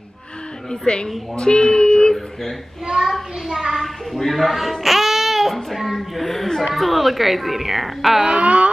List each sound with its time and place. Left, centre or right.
0.7 s a woman's voice: centre
3.0 s speech: centre
3.8 s babbling: centre
6.7 s speech: centre
8.3 s a sound: right